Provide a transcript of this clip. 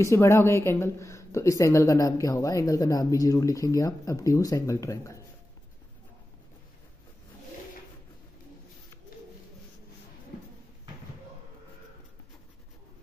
से बड़ा होगा एक एंगल, तो इस एंगल का नाम क्या होगा, एंगल का नाम भी जरूर लिखेंगे आप, obtuse angle triangle.